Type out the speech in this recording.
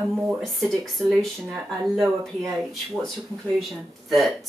A more acidic solution at a lower pH. What's your conclusion? That